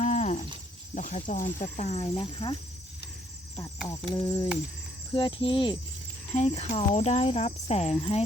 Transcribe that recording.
ดอกขจรจะตายนะคะ ตัดออกเลย เพื่อที่ให้เขาได้รับแสงให้